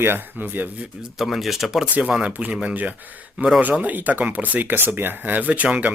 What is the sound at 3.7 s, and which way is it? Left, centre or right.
Speech, centre.